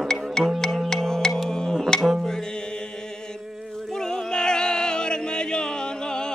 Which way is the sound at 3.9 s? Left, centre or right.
Centre.